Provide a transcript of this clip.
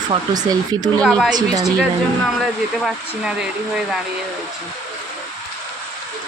Photo selfie তুলে বাবা, এই নিচ্ছি দাঁড়িয়ে বৃষ্টিটার জন্য দাঁড়িয়ে। আমরা যেতে পারছি না, রেডি হয়ে দাঁড়িয়ে রয়েছি।